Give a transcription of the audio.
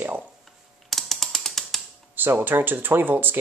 So we'll turn it to the 20 volt scale.